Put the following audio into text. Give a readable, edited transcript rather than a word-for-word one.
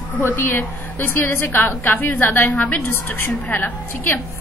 होती है, तो इसकी वजह से काफी ज्यादा यहाँ पे डिस्ट्रक्शन फैला, ठीक है।